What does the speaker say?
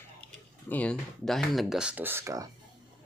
Ngayon, dahil naggastos ka,